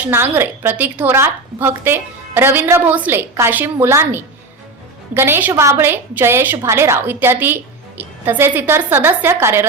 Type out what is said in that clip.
नांगरे, प्रतीक थोरात भक्ते, रवींद्र भोसले, काशिम मुलांनी, गणेश वाबळे, जयेश भालेराव इत्यादी तसेच इतर सदस्य कार्यरत.